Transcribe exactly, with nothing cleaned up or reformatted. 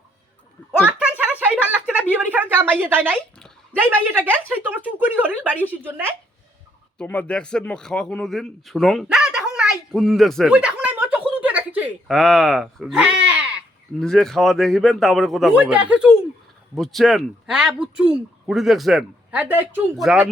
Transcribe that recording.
ও আটখান সারা সেই ভাল লাগছে না, বিয়ে বাড়ি খান যা মাইয়ে যায় নাই, যেই মাইয়েটা গেল সেই তোমার চুল করি ধরিল বাড়ি এসির জন্য। তোমার দেখছেন মোক খাওয়া কোনোদিন? শুনং। না, দেখো নাই। কোনদিন দেখছেন? মুই দেখো নাই, মোর চোখ দুটো দেখেছে। হ্যাঁ। হ্যাঁ। নিজে খাওয়া দেখিবেন, তারপরে কথা মুই কবেন। দেখেছুম। বুঝছেন? হ্যাঁ, বুঝছুম। কুড়ি দেখছেন? হ্যাঁ, দেখছুম। যার।